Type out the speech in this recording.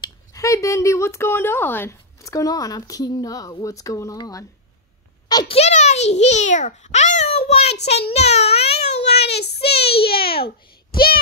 Hey, Bendy, what's going on? What's going on? I'm King Nut. What's going on? Get out of here! I don't want to know. I don't want to see you. Get